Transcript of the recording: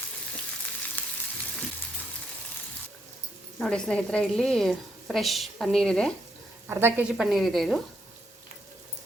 ನೋಡಿ ಸ್ನೇಹಿತರೆ, ಇಲ್ಲಿ ಫ್ರೆಶ್ ಪನ್ನೀರಿದೆ. ಅರ್ಧ ಕೆಜಿ ಪನ್ನೀರಿದೆ ಇದು.